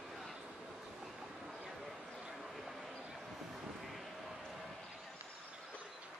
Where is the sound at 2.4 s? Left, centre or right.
Centre.